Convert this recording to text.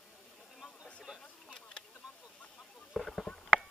Спасибо.